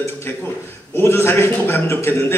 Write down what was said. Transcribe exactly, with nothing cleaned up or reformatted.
좋겠고 모든 사람이 행복하면 좋겠는데.